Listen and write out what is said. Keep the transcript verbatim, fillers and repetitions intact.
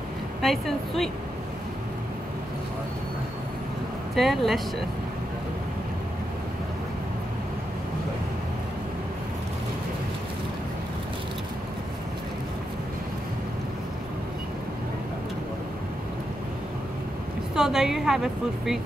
Nice and sweet. Delicious. So there you have it, food freaks.